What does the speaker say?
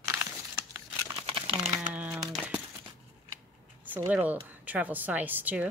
And it's a little travel size too.